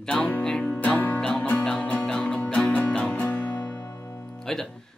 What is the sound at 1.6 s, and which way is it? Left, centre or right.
Music, centre.